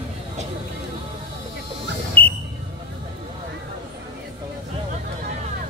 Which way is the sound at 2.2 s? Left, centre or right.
Centre.